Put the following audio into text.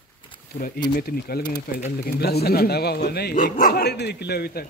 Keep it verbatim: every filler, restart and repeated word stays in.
पूरा ई में तो निकल गए पैदल, लेकिन बहुत दूर। सन्नाटा बाबा नहीं, एक बार नहीं निकले अभी तक।